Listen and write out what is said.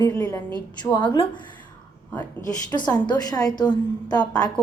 ಇರಲಿಲ್ಲ. ನಿಜವಾಗ್ಲೂ ಎಷ್ಟು ಸಂತೋಷ ಆಯಿತು ಅಂತ ಪ್ಯಾಕ್.